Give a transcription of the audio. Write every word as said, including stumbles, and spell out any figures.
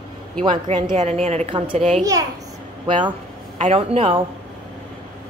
You want Granddad and Nana to come today? Yes. Well, I don't know.